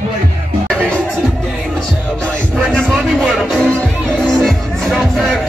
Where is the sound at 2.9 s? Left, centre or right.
Centre.